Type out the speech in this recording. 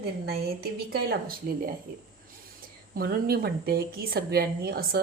नाही आहे, ते विकायला बसलेले आहेत. म्हणून मी म्हणते की सगळ्यांनी असं.